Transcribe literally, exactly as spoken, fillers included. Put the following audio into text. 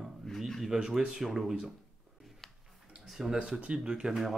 Lui, il va jouer sur l'horizon. Si on a ce type de caméra,